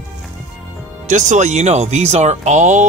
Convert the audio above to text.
Just to let you know, these are all